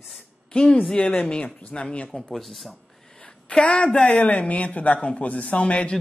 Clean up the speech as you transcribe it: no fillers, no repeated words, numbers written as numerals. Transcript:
15 elementos na minha composição. Cada elemento da composição mede